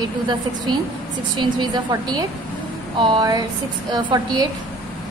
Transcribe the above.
8 2 ज़ा 16, 16 3 ज़ा 48 और 6 48।